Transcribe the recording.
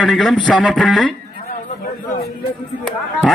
அணிகளும் சமப்புள்ளி.